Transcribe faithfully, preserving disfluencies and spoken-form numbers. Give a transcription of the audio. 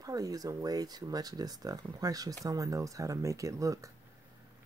Probably using way too much of this stuff. I'm quite sure someone knows how to make it look.